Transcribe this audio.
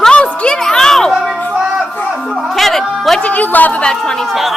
Gross, get out! Kevin, what did you love about 2010?